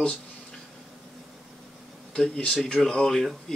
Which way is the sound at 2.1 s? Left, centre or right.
Centre.